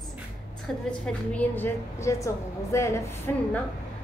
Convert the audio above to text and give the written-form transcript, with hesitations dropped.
تخدمت في هاد اللوين، جات غزاله فنه.